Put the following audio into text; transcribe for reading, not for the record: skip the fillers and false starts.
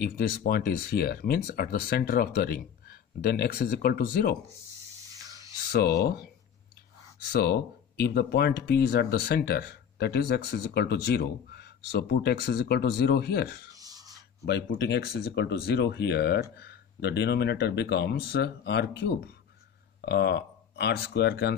If this point is here, means at the center of the ring, then x is equal to 0. So if the point P is at the center, that is x is equal to 0. So put x is equal to 0 here. By putting x is equal to 0 here, the denominator becomes r cube. R square cancels.